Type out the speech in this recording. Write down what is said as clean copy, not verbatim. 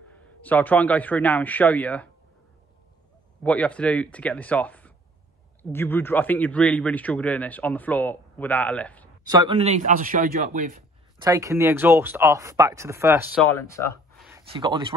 So I'll try and go through now and show you what you have to do to get this off. I think you'd really, really struggle doing this on the floor without a lift. So underneath, as I showed you, we've taken the exhaust off back to the first silencer. So you've got all this